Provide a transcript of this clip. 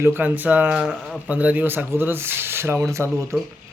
लोकांचा 15 दिवस अगोदरच श्रावण चालू होतो.